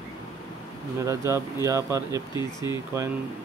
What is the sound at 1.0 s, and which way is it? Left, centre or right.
Speech, centre.